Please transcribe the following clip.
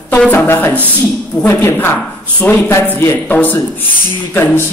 都长得很细，不会变胖，所以单子叶都是须根性。